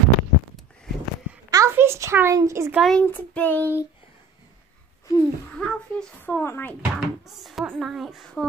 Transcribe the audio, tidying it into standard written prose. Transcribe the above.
Alfie's challenge is going to be Alfie's Fortnite dance. Fortnite.